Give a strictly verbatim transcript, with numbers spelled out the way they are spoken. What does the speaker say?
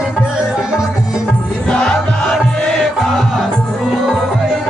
దేవి.